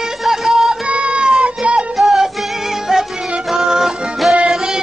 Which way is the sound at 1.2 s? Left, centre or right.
Centre.